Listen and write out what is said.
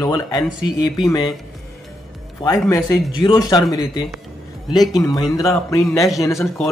Global NCAP में 5 में से 0 स्टार मिले थे। लेकिन महिंद्रा अपनी नेक्स्ट जनरेशन।